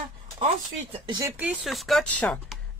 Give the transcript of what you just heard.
Ensuite, j'ai pris ce scotch.